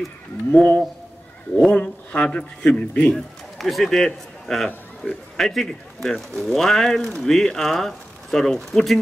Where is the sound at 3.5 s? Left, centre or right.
Centre.